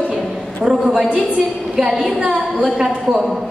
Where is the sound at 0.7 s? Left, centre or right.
Centre.